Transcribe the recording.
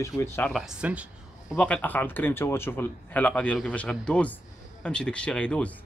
شوية الشعر راه حسنت، وباقي الأخ عبد الكريم تا هو تشوف الحلقة ديالو كيفاش غدوز، فهمتي؟ داكشي غيدوز.